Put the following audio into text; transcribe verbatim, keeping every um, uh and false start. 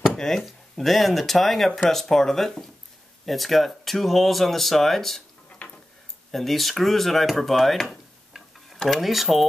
Okay, then the tying up press part of it, it's got two holes on the sides, and these screws that I provide go in these holes.